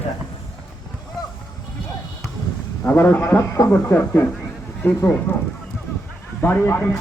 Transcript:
আবারও 7 নম্বর জার্সি টিপু বাড়িয়েছেন।